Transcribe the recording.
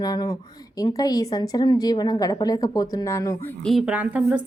ఇంక ఈ సంచార జీవనం గడపలేకపోతున్నాను. ఈ ప్రాంతంలో.